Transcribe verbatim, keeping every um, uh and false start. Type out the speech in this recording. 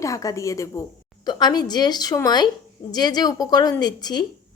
ঢাকা দিয়ে দেব। তো আমি যে সময় যে যে উপকরণ দিচ্ছি।